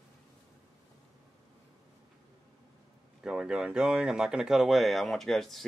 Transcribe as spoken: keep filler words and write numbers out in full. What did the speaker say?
Going, going, going. I'm not gonna cut away. I want you guys to see.